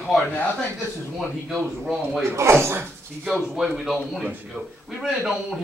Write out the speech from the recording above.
Hard. Now, I think this is one he goes the wrong way on. He goes the way we don't want him to go. We really don't want him.